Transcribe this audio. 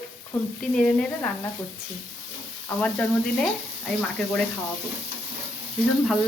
খুন্তি নেড়ে নেড়ে রান্না করছি। আমার জন্মদিনে আমি মাকে করে খাওয়াবো, ভীষণ ভালো।